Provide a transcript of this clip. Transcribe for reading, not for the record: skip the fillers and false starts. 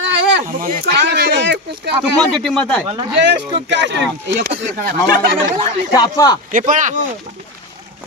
तू कोणत्या टीम मध्ये आहे? चापा. हे पळा.